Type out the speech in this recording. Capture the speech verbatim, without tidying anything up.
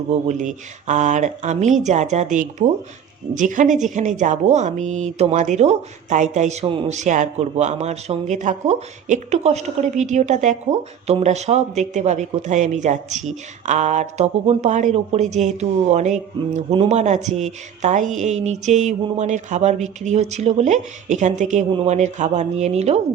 বলে। আর আমি যা যা দেখব, যেখানে যেখানে যাব, আমি তোমাদেরও তাই তাই শেয়ার করব। আমার সঙ্গে থাকো, একটু কষ্ট করে ভিডিওটা দেখো, তোমরা সব দেখতে পাবে কোথায় আমি যাচ্ছি। আর তপোবন পাহাড়ের ওপরে যেহেতু অনেক হনুমান আছে, তাই এই নিচেই হনুমানের খাবার বিক্রি হচ্ছিল বলে এখান থেকে হনুমানের খাবার নিয়ে নিল।